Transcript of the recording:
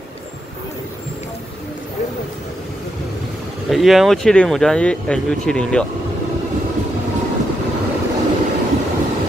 ENO 705-1，NU 706。